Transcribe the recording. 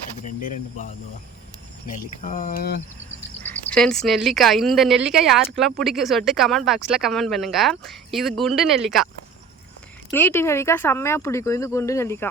அது ரெண்டே ரெண்டு பாதம் நெல்லிக்காய். ஃப்ரெண்ட்ஸ், நெல்லிக்காய். இந்த நெல்லிக்காய் யாருக்கெல்லாம் பிடிக்கும் சொல்லிட்டு கமெண்ட் பாக்ஸில் கமெண்ட் பண்ணுங்கள். இது குண்டு நெல்லிக்காய். நீட்டு நெல்லிக்காய் செம்மையாக பிடிக்கும். இது குண்டு நெல்லிக்காய்.